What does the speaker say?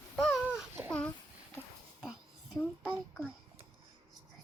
Sumpal ko.